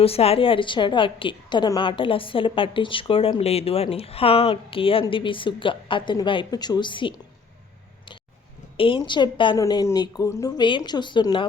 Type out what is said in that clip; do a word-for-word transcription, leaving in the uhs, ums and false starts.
మరోసారి అరిచాడు అక్కి తన మాటలు అస్సలు పట్టించుకోవడం లేదు అని. హా అక్కీ అంది విసుగ్గా అతని వైపు చూసి. ఏం చెప్పాను నేను నీకు? నువ్వేం చూస్తున్నావ్?